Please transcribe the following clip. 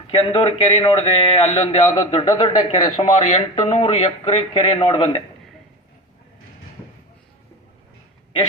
ಕೆಂದೂರು ಕೆರೆ ನೋಡಿದೆ, ಅಲ್ಲೊಂದು ಯಾವುದೋ ದೊಡ್ಡ ದೊಡ್ಡ ಕೆರೆ, ಸುಮಾರು 800 ಎಕರೆ ಕೆರೆ ನೋಡಿ ಬಂದೆ.